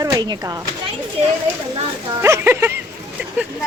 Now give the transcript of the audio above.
வைங்கக்கா. சேலை நல்லா இருக்கா?